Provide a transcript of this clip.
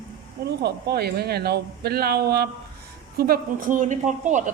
ไม่รู้เขาปล่อยไว้ไงเราเป็นเราอะ คือแบบกลางคืนนี่พอปวดอะ